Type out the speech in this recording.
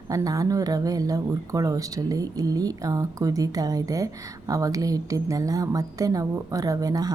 ನಾನು ರವೆ ಎಲ್ಲ ಹುರ್ಕೊಳ್ಳೋ ಅಷ್ಟರಲ್ಲಿ ಇಲ್ಲಿ ಕುದೀತಾ ಇದೆ. ಆವಾಗಲೇ ಇಟ್ಟಿದ್ನಲ್ಲ, ಮತ್ತೆ ನಾವು ರವೆನ.